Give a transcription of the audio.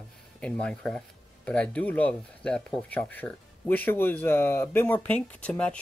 In Minecraft. But I do love that pork chop shirt. Wish it was a bit more pink to match.